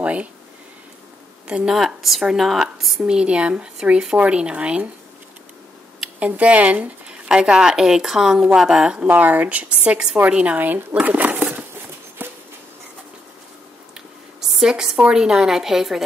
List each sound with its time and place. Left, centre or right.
0.0 s speech: right
1.5 s speech: right
1.8 s speech: centre
3.1 s speech: centre
6.1 s speech: right
7.2 s speech: centre
8.9 s speech: right; by 10.1 s centre
10.3 s speech: right
12.2 s a sound: right
14.5 s speech: centre